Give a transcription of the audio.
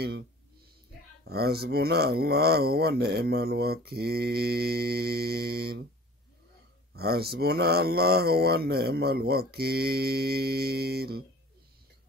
حسبنا الله ونعم الوكيل. حسبنا الله ونعم الوكيل.